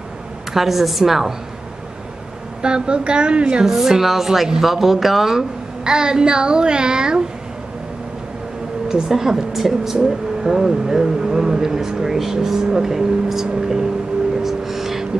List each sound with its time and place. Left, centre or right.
0.5 s speech: centre
2.6 s a child's voice: right
3.6 s speech: centre
5.9 s a child's voice: centre
9.1 s speech: centre
14.4 s music: centre